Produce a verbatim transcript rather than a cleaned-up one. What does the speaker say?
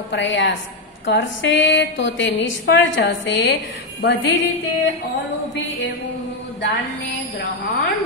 પ્રયાસ કરશે તો તે નિષ્ફળ જશે. બધી રીતે અલોભી એવું હું દાનને ગ્રહણ.